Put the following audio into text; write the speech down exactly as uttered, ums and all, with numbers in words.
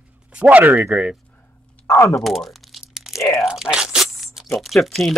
Watery Grave on the board. Yeah, nice. So fifteen.